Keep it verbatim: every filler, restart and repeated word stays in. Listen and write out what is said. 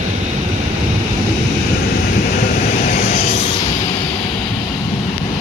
(no speech)